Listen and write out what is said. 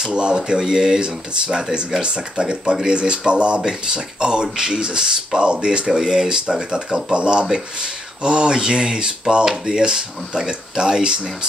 Slava tev, Jēzu, un tad svētais gars saka, tagad pagriezies pa labi. Tu saki, oh, Jesus, paldies tev, Jēzus, tagad atkal pa labi. Oh, Jēzus, paldies, un tagad taisni. Un